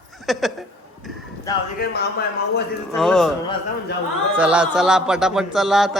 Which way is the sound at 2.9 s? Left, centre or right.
Centre.